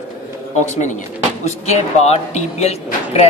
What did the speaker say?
Aux में नहीं है। उसके बाद टीबियल।